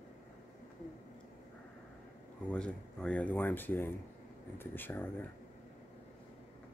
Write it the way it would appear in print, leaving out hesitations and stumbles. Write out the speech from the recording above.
What was it? Oh yeah, the YMCA, and take a shower there.